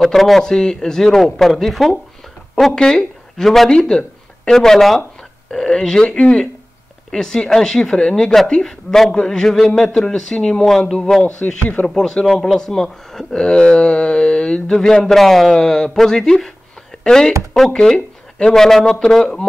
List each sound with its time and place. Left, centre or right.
0.0 s speech: centre
0.4 s speech: centre